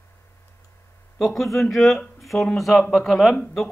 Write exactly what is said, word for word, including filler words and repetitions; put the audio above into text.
Dokuzuncu sorumuza bakalım.